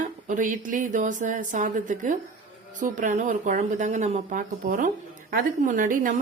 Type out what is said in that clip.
ஒரு இட்லி, தோசை, சாதத்துக்கு சூப்பரான ஒரு குழம்பு தாங்க நம்ம பார்க்க போகிறோம். அதுக்கு முன்னாடி நம்ம